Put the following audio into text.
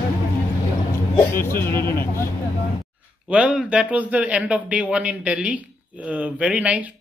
This is really nice. Well, that was the end of day one in Delhi. Very nice.